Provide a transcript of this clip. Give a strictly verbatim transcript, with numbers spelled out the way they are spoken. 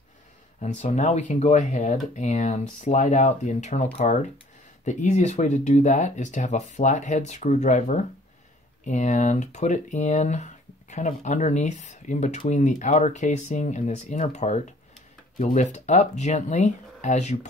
And so now we can go ahead and slide out the internal card. The easiest way to do that is to have a flathead screwdriver and put it in kind of underneath, in between the outer casing and this inner part. You'll lift up gently as you